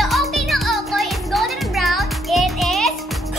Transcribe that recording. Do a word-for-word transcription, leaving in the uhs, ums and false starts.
Okay na okoy is golden brown. It is